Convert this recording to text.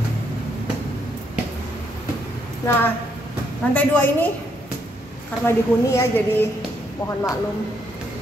Nah, lantai 2 ini karena dihuni ya, jadi mohon maklum.